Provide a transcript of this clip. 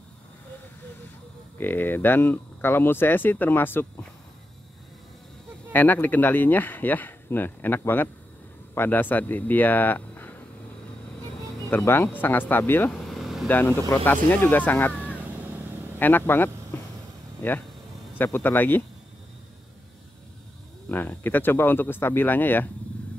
Oke, dan kalau menurut saya sih termasuk enak dikendalinya ya. Nah, enak banget pada saat dia terbang, sangat stabil, dan untuk rotasinya juga sangat enak banget ya. Saya putar lagi. Nah, kita coba untuk kestabilannya ya.